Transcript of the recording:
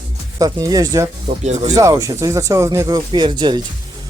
W ostatniej jeździe zgrzało się, coś zaczęło z niego pierdzielić.